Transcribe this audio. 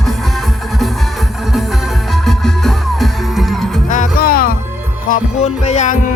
ก็ขอบคุณไปยัง